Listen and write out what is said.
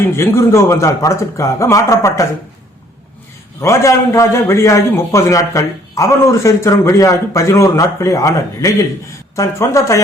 எங்கிருந்தோ வந்தால் படத்திற்காக மாற்றப்பட்டது. ரோஜாவின் ராஜா வெளியாகி 30 நாட்கள், அவன் ஒரு சரித்திரம் வெளியாகி 11 நாட்களே ஆன நிலையில் தன் சொந்த